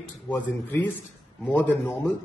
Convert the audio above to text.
Was increased more than normal.